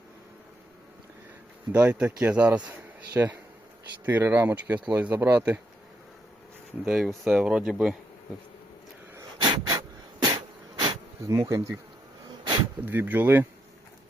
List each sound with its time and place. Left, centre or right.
1.7 s speech: centre
6.8 s speech: centre
9.4 s a sound: right
11.3 s bee: right
12.8 s speech: right